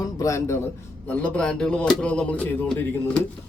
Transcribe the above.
ബ്രാൻഡാണ്. നല്ല ബ്രാൻഡുകൾ മാത്രമാണ് നമ്മൾ ചെയ്തുകൊണ്ടിരിക്കുന്നത്.